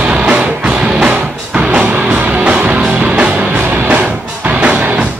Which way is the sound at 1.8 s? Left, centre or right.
Right.